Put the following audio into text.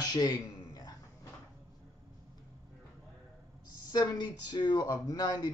72 of 99.